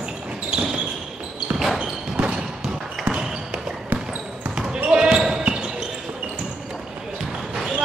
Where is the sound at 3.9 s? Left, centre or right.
Right.